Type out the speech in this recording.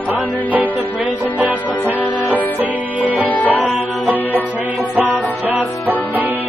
Underneath the bridge in Nashville, Tennessee. Finally a train stops just for me.